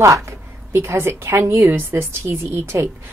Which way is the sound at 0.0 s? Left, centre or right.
Right.